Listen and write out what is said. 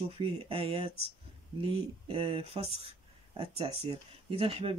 فيه آيات لفسخ التعسير. إذا حبابي.